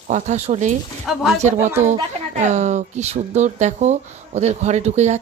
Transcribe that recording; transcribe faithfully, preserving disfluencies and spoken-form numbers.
কথা শোনে নিজের মতো। কি সুন্দর দেখো ওদের ঘরে ঢুকে যাচ্ছে।